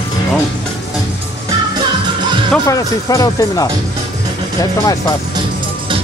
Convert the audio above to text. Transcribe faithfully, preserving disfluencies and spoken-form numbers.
Vamos. Então faz assim, espera eu terminar. Que aí fica mais fácil.